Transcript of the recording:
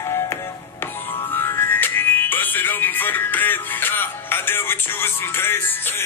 Bust it open for the baby. I dealt with you with some patience.